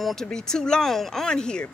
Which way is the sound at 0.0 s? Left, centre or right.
Centre.